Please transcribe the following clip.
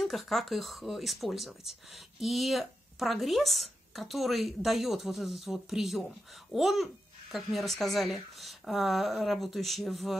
Как их использовать. И прогресс, который дает вот этот вот прием, он, как мне рассказали работающие в